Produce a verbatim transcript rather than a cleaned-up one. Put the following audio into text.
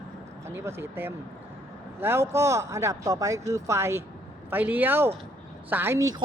คันนี้ภาษีเต็ม แล้วก็อันดับต่อไปคือไฟ ไฟเลี้ยว สายมี